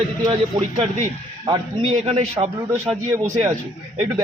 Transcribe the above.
যে পরীক্ষার দিন, আর তুমি এখানে সাপলুডো সাজিয়ে বসে আছো, একটু।